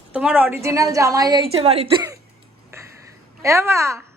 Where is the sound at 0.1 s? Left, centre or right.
Centre.